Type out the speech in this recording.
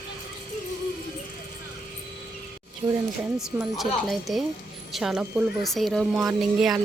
చూడండి ఫ్రెండ్స్, మళ్ళీ చెట్లు అయితే చాలా పూలు పూసాయి. ఈరోజు మార్నింగే.